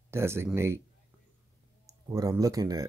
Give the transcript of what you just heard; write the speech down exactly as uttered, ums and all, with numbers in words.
designate what I'm looking at.